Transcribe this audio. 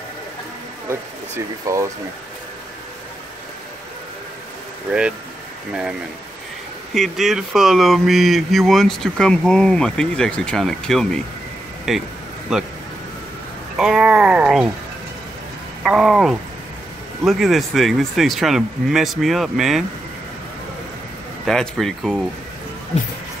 Look, let's see if he follows me. Red Mammon. He did follow me. He wants to come home. I think he's actually trying to kill me. Hey, look. Oh! Oh! Look at this thing. This thing's trying to mess me up, man. That's pretty cool.